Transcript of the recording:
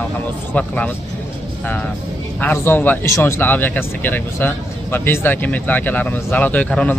Ham suhbat qilamiz. Arzon va ishonchli aviakassa kerak bo'lsa va без dokumentli akalarimiz Золотой Корона.